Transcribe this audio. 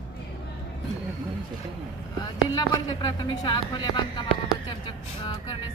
जिल्हा परिषद प्राथमिक शाळा खोल्या बांधकामाबाबत चर्चा करण्यास.